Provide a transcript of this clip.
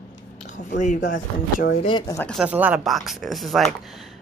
Hopefully you guys enjoyed it. Like I said, it's a lot of boxes. It's like